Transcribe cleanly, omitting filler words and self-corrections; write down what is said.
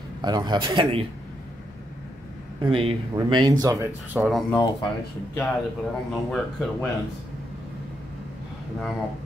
I don't have any remains of it, so I don't know if I actually got it, but I don't know where it could have went. Now I'm all